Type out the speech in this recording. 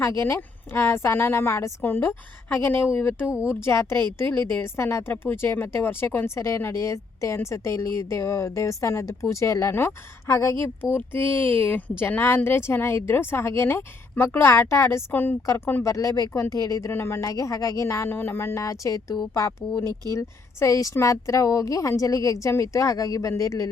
ಹಾಗೆಯೇ ಸ್ನಾನನ ಮಾಡಿಸ್ಕೊಂಡು, ಹಾಗೆಯೇ ಇವತ್ತು ಊರ ಜಾತ್ರೆ ಇತ್ತು. ಇಲ್ಲಿ ದೇವಸ್ಥಾನ ಹತ್ರ ಪೂಜೆ ಮತ್ತು ವರ್ಷಕ್ಕೊಂದ್ಸರಿ ನಡೆಯುತ್ತೆ ಅನಿಸುತ್ತೆ ಇಲ್ಲಿ ದೇವಸ್ಥಾನದ ಪೂಜೆ ಎಲ್ಲನೂ. ಹಾಗಾಗಿ ಪೂರ್ತಿ ಜನ ಅಂದರೆ ಜನ ಇದ್ದರು. ಸೊ ಹಾಗೆಯೇ ಮಕ್ಕಳು ಆಟ ಆಡಿಸ್ಕೊಂಡು ಕರ್ಕೊಂಡು ಬರಲೇಬೇಕು ಅಂತ ಹೇಳಿದರು ನಮ್ಮಣ್ಣಗೆ. ಹಾಗಾಗಿ ನಾನು, ನಮ್ಮಣ್ಣ, ಚೇತು, ಪಾಪು, ನಿಖಿಲ್, ಸೊ ಇಷ್ಟು ಮಾತ್ರ ಹೋಗಿ, ಅಂಜಲಿಗೆ ಎಕ್ಸಾಮ್ ಇತ್ತು, ಹಾಗಾಗಿ ಬಂದಿರಲಿಲ್ಲ.